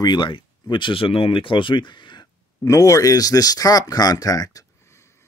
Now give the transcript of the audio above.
Relay, which is a normally closed relay, nor is this top contact.